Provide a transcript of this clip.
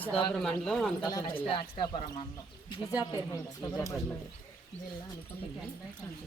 అచ్యుతాపురం మండలం, అనకాపల్లి జిల్లా. అచ్యుతాపురం మండలం, జిల్లా అనకాపల్లి.